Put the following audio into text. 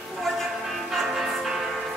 Ой, як.